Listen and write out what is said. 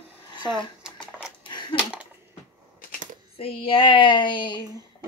So, yay.